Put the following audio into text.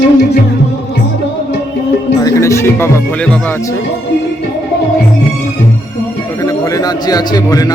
আর এখানে শিব বাবা, ভোলে বাবা আছে। ওখানে ভোলেনাথজি আছে, ভোলেনাথ।